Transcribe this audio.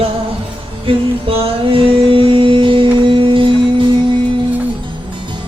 กันไป